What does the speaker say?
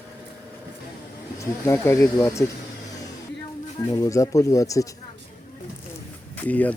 Цвітна, каже, 20. Молода по 20. І я.